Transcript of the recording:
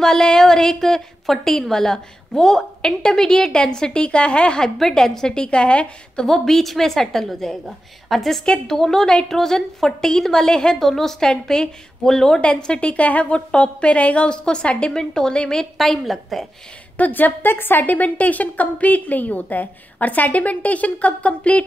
वाला है और एक 14 वाला, वो इंटरमीडिएट डेंसिटी का है, हाइब्रिड डेंसिटी का है, तो वो बीच में सेटल हो जाएगा। और जिसके दोनों नाइट्रोजन 14 वाले हैं दोनों स्टैंड पे, वो लो डेंसिटी का है, वो टॉप पे रहेगा, उसको सेडिमेंट होने में टाइम लगता है। तो जब तक सेडिमेंटेशन कंप्लीट नहीं होता है, और सेडिमेंटेशन कब कंप्लीट